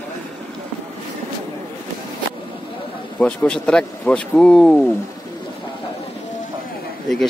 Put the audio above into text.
Bosku strike, bosku. Iki.